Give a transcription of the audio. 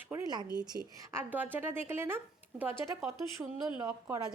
করে লাগিয়েছি। আর দরজাটা দেখলে না, দরজাটা কত সুন্দর লক করা।